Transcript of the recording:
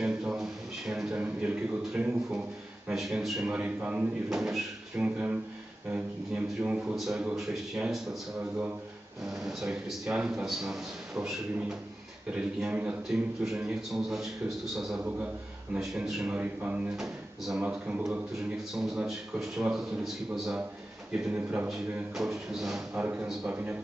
Święto, świętem wielkiego triumfu Najświętszej Maryi Panny i również triumfem, dniem triumfu całego chrześcijaństwa, całej Christianitas nad fałszywymi religiami, nad tymi, którzy nie chcą uznać Chrystusa za Boga, a Najświętszej Maryi Panny za Matkę Boga, którzy nie chcą uznać Kościoła katolickiego za jedyny prawdziwy Kościół, za Arkę Zbawienia.